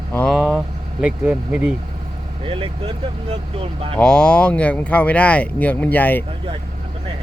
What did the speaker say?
อ๋อ เล็กเกินไม่ดี เล็กเกินก็เงือกโจรบาน อ๋อเหงือกมันเข้าไม่ได้เหงือกมันใหญ่ ต้องย่อยอันนี้